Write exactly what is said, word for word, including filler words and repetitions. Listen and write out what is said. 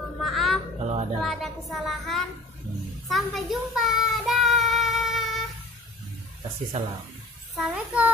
Maaf kalau ada kalau ada kesalahan. Hmm. Sampai jumpa. Dah. Hmm. Kasih salam. Assalamualaikum.